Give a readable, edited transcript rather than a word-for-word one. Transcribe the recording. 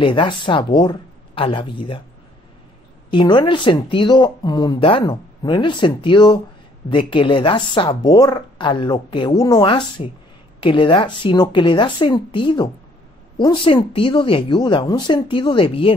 Le da sabor a la vida. Y no en el sentido mundano, no en el sentido de que le da sabor a lo que uno hace, que le da, sino que le da sentido, un sentido de ayuda, un sentido de bien.